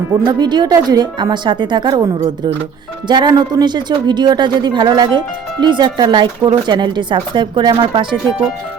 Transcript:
সম্পূর্ণ ভিডিওটা জুড়ে আমার সাথে থাকার অনুরোধ রইল। যারা নতুন এসেছো, ভিডিওটা যদি ভালো লাগে প্লিজ একটা লাইক করো, চ্যানেলটি সাবস্ক্রাইব করে আমার পাশে থেকো।